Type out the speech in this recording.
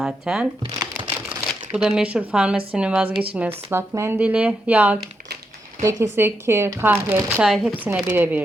Zaten. Bu da meşhur farmasinin vazgeçilmez ıslak mendili. Yağ lekesi, kir, kahve, çay hepsine birebir.